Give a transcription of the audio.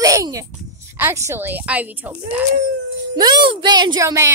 Moving! Actually, Ivy told me that. Move, Banjo Man!